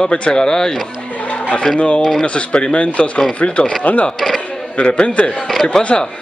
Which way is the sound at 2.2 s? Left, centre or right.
Left.